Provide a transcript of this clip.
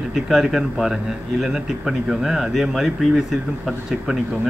டிக்காக இருக்கான்னு பாருங்கள், இல்லைன்னா டிக் பண்ணிக்கோங்க. அதே மாதிரி ப்ரீவியஸ் இதுக்கும் பார்த்து செக் பண்ணிக்கோங்க.